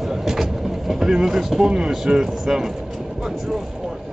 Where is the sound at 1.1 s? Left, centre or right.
Centre.